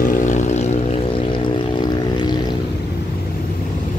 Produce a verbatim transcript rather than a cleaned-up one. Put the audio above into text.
(no speech)